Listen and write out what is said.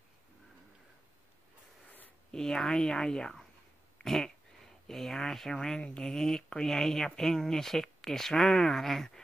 Ja, ja, ja. Jeg er så veldig rik, og jeg har penger sekke svære.